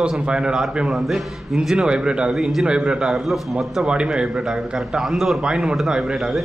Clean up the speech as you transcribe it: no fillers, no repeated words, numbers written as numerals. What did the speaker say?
1500 RPM வந்து இன்ஜினும் vibrate ஆகுது. Engine vibrate ஆகிறதுல மொத்த பாடியுமே வைப்ரேட் ஆகுது. கரெக்டாக அந்த ஒரு பாயிண்ட் மட்டும் தான் வைப்ரேட் ஆகுது.